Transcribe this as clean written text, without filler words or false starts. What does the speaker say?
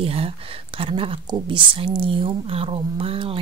Ya, karena aku bisa nyium aroma.